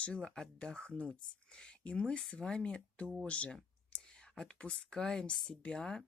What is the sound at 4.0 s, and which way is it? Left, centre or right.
Whispering, centre.